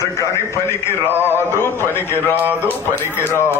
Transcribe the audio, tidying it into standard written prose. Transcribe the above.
కానీ పనికి రాదు, పనికి రాదు, పనికి రాదు.